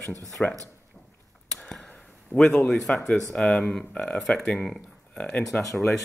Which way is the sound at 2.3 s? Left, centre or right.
Left.